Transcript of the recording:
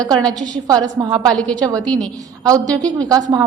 करण्याची शिफारस महापालिकेच्या वतीने औद्योगिक विकास.